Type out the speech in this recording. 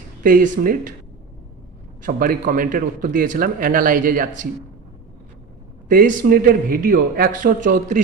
23 minute সবারই কমেন্টের উত্তর দিয়েছিলাম, অ্যানালাইজে যাচ্ছি। 23 মিনিটের ভিডিও 134।